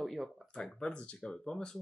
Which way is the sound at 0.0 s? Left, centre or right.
Centre.